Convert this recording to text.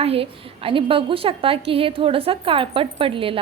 आहे आणि बघू शकता की हे थोडंसं काळपट पडलेलं.